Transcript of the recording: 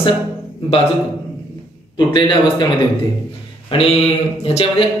बाजू तुटलेल्या अवस्थेमध्ये होते आणि ह्याच्यामध्ये.